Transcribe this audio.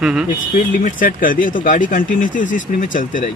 एक speed limit set कर दी तो गाड़ी कंटिन्यूसली उसी स्पीड में चलते रहेगी।